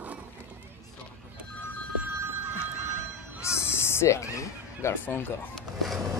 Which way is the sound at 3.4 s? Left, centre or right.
Left.